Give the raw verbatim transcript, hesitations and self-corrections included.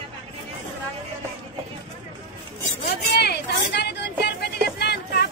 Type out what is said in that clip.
दोनशे रुपये घेतला.